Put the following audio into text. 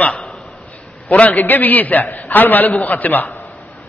Qur-aanka gebigiisa hal maalin buu ku khatimaa.